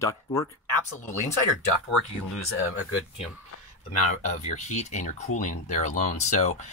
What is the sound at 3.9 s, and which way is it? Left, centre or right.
Speech, centre.